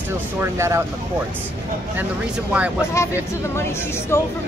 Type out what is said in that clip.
Still sorting that out in the courts. And the reason why it wasn't 50 to the money she stole from